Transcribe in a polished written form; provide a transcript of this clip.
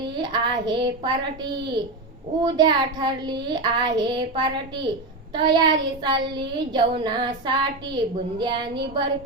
आहे पार्टी, उद्या ठरली आहे पार्टी. तयारी चालली जेवणासाठी, बुंद्यानी बर्फी.